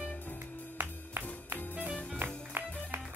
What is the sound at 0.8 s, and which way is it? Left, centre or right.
Music, right.